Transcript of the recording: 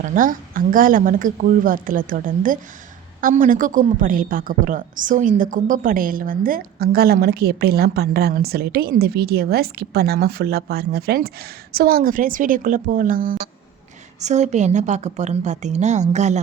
போகிறோன்னா அங்காளம்மனுக்கு கூழ்வார்த்தில் தொடர்ந்து அம்மனுக்கு கும்பப்படையல் பார்க்க போகிறோம். ஸோ இந்த கும்பப்படையல் வந்து அங்காளம்மனுக்கு எப்படிலாம் பண்ணுறாங்கன்னு சொல்லிட்டு இந்த வீடியோவை ஸ்கிப் பண்ணாமல் ஃபுல்லாக பாருங்கள் ஃப்ரெண்ட்ஸ். ஸோ வாங்க ஃப்ரெண்ட்ஸ், வீடியோக்குள்ளே போகலாம். ஸோ இப்போ என்ன பார்க்க போகிறோன்னு பார்த்தீங்கன்னா, அங்காள